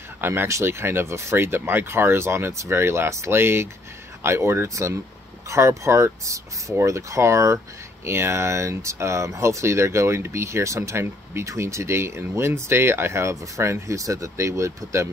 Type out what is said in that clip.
I'm actually kind of afraid that my car is on its very last leg. I ordered some car parts for the car, and hopefully they're going to be here sometime between today and Wednesday. I have a friend who said that they would put them